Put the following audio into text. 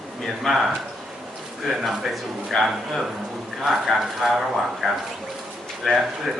เมียนมา เพื่อนำไปสู่การเพิ่มมูลค่าการค้าระหว่างกัน และเพื่อ